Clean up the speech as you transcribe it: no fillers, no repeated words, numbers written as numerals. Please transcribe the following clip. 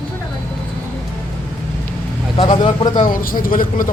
টাকা দেওয়ার পরে তার ওর সাথে যোগাযোগ করলে।